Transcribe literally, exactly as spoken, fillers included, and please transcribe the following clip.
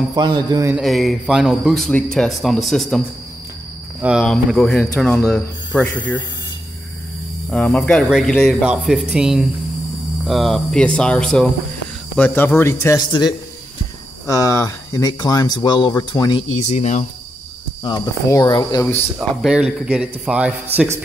I'm finally doing a final boost leak test on the system. Uh, I'm gonna go ahead and turn on the pressure here. Um, I've got it regulated about fifteen uh, P S I or so, but I've already tested it, uh, and it climbs well over twenty easy now. Uh, before I, it was, I barely could get it to five, six.